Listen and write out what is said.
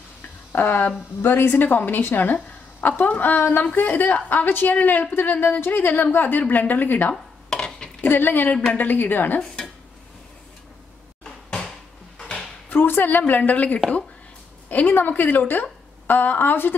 ബെറീസിന്റെ കോമ്പിനേഷനാണ്. അപ്പം നമുക്ക് ഇത് ആകെ ചെയ്യാനുള്ള എളുപ്പത്തിൽ എന്താണെന്ന് വെച്ചാൽ ഇതെല്ലാം നമുക്ക് ആദ്യം ഒരു ബ്ലെൻഡറിലേക്ക് ഇടാം. ഇതെല്ലാം ഞാനൊരു ബ്ലെൻഡറിലേക്ക് ഇടുകയാണ്. ഫ്രൂട്ട്സ് എല്ലാം ബ്ലെൻഡറിലേക്ക് ഇട്ടു. ഇനി നമുക്കിതിലോട്ട് ആവശ്യത്തിന്